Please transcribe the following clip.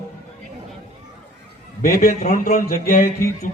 બે બે ત્રણ ત્રણ જગ્યાએથી.